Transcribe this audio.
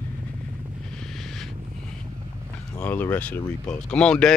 All the rest of the repos. Come on, Dave.